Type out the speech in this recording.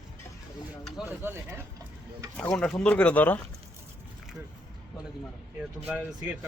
আগুনটা সুন্দর করে ধরো। তোমরা সিগারেট।